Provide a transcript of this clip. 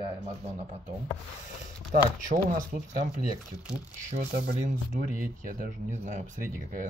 Одно на потом. Так, что у нас тут в комплекте? Тут что-то, блин, сдуреть, я даже не знаю. Посмотрите, какая.